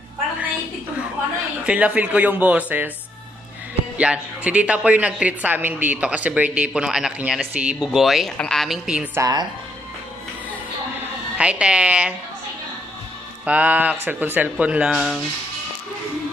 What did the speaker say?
Parang naipit yung ano eh. Feel na feel ko yung boses. Yan. Si tita po yung nag-treat sa amin dito kasi birthday po ng anak niya na si Bugoy, ang aming pinsan. Hi, te! Pak, cellphone-cellphone lang.